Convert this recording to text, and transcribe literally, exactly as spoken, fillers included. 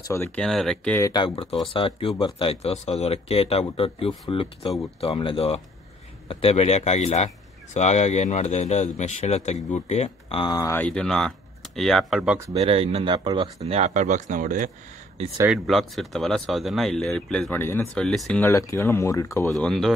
So ಅದಕ್ಕೇನಾದ್ರು ರೆಕ್ಕೆ ಏಟಾಗ್ಬಿಡ್ತು, ಹೊಸ tube ಬರ್ತಾಯಿತ್ತು. ಸೊ ಅದು ರೆಕ್ಕೆ ಏಟಾಗ್ಬಿಟ್ಟು ಟ್ಯೂಬ್ ಫುಲ್ಲು ಕಿತ್ತೋಗ್ಬಿಡ್ತು. ಆಮೇಲೆ ಅದು ಮತ್ತೆ ಬೆಳೆಯೋಕ್ಕಾಗಿಲ್ಲ. ಸೊ ಹಾಗಾಗಿ ಏನು ಮಾಡಿದೆ ಅಂದರೆ ಅದು ಮೆಶ್ ಎಲ್ಲ ತೆಗೆದ್ಬಿಟ್ಟು ಇದನ್ನು ಈ ಆ್ಯಪಲ್ ಬಾಕ್ಸ್ ಬೇರೆ ಇನ್ನೊಂದು ಆ್ಯಪಲ್ ಬಾಕ್ಸ್ ತಂದೆ. ಆ್ಯಪಲ್ ಬಾಕ್ಸ್ನ ಹೊಡೆದು ಈ ಸೈಡ್ ಬ್ಲಾಕ್ಸ್ ಇರ್ತಾವಲ್ಲ, ಸೊ ಅದನ್ನು ಇಲ್ಲಿ ರಿಪ್ಲೇಸ್ ಮಾಡಿದ್ದೀನಿ. ಸೊ ಇಲ್ಲಿ ಸಿಂಗಲ್ ಅಕ್ಕಿಗಳನ್ನ ಮೂರು ಇಟ್ಕೋಬೋದು, ಒಂದು.